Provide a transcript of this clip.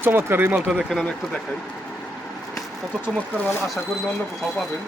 চমৎকার এই মালটা দেখেন, আমি একটা দেখাই, কত চমৎকার মাল, আশা করি অন্য কোথাও পাবেন।